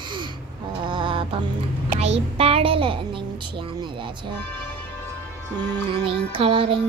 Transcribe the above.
അപ്പം ഐപാഡിൽ എന്തെങ്കിലും ചെയ്യാമെന്ന് വിചാരിച്ചു. എന്തെങ്കിലും കളറിങ്.